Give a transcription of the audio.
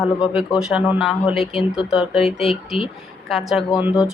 ভালোভাবে কষানো না হলে কিন্তু তরকারিতে একটি কাঁচা গন্ধ।